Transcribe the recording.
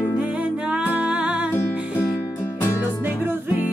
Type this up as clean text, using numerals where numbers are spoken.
Envenenan los negros.